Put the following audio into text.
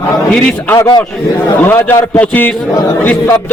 30 August 2025 Khristabdo.